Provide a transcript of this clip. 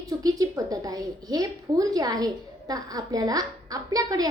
चुकीची पद्धत आहे. हे फूल जे आहे तर आपल्याला आपल्याकडे.